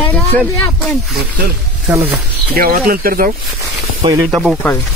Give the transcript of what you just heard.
चल. आपण. चल. चला जा. देवळात नंतर जाऊ, पहिले इथं बघू काय.